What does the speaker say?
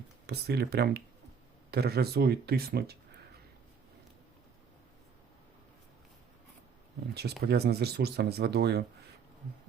По силі прям тероризують, тиснуть. Щось пов'язане з ресурсами, з водою.